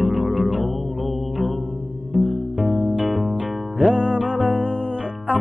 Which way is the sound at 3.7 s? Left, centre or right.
Right.